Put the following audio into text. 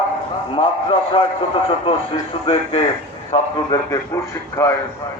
মাদ্রাসায় ছোট ছোট শিশুদেরকে, ছাত্রদেরকে কুশিক্ষায়।